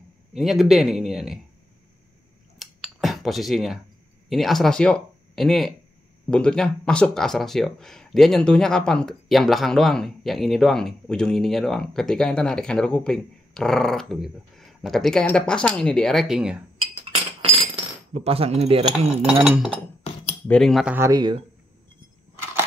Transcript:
Ininya gede nih, ininya nih. Posisinya. Ini as rasio, ini buntutnya masuk ke as rasio. Dia nyentuhnya kapan? Yang belakang doang nih, yang ini doang nih, ujung ininya doang. Ketika ente narik handle kupling, krrrk gitu. Nah, ketika ente pasang ini di RX-King ya, lu pasang ini di RX-King dengan bearing matahari gitu.